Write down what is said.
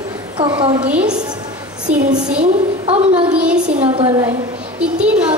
kokogis, sinsing, om nogi sinogoloi. Iti no